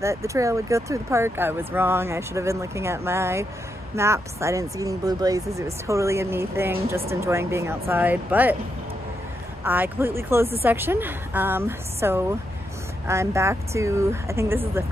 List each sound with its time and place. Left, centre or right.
0.0 s speech: centre
9.7 s speech: centre